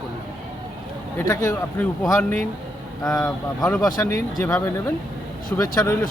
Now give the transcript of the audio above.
করলাম। এটাকে আপনি উপহার নিন, ভালোবাসা নিন, যেভাবে নেবেন। শুভেচ্ছা রইল।